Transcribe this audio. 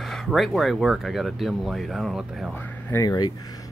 Right where I work, I got a dim light. I don't know what the hell. At any rate,